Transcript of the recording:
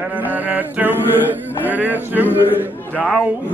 Down.